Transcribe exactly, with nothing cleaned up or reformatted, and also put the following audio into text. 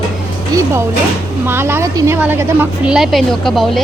ఈ బౌల్ మాలాగా తినే వాళ్ళకైతే మాకు ఫుల్ అయిపోయింది ఒక బౌలే.